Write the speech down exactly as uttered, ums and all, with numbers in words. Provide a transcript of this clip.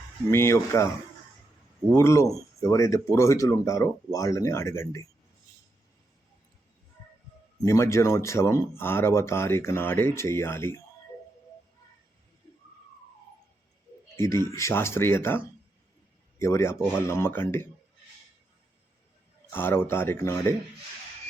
మీ యొక్క ఊర్లో ఎవరైతే పురోహితులు ఉంటారో వాళ్ళని అడగండి. నిమజ్జనోత్సవం ఆరవ తారీఖు నాడే చెయ్యాలి. ఇది శాస్త్రీయత, ఎవరి అపోహలు నమ్మకండి. ఆరవ తారీఖు నాడే.